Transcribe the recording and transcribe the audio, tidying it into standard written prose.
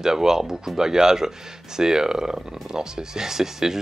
D'avoir beaucoup de bagages, c'est juste.